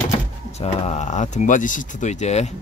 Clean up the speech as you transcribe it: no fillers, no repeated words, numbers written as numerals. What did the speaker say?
자, 등받이 시트도 이제